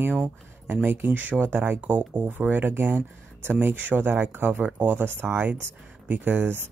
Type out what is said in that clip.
And making sure that I go over it again to make sure that I covered all the sides, because